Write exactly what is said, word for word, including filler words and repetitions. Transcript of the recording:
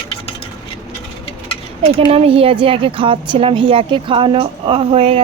এখানে আমি হিয়া জিয়াকে খাওয়াচ্ছিলাম, হিয়াকে খাওয়ানো হয়ে গেছে।